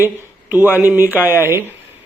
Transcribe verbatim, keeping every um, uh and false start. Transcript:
तू आणि मी काय आहे?